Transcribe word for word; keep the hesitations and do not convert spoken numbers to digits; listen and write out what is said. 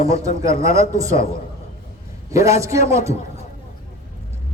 समर्थन करणारा दुसरा वर्ग. हे राजकीय मत होतं.